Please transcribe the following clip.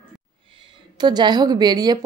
তো যাই হোক, বেরিয়ে।